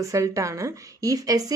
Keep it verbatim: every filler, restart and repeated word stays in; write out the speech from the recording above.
റിസൾട്ടാണ്. If S.